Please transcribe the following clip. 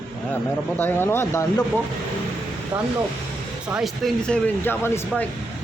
Ayan, meron po tayong ano, Dunlop oh. Dunlop. Size 27 Japanese bike.